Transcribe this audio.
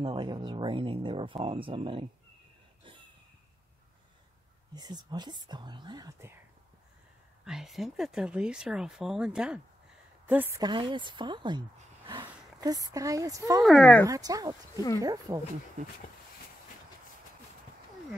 Like it was raining. They were falling so many. He says, what is going on out there? I think that the leaves are all falling down. The sky is falling. The sky is falling. Watch out. Be careful.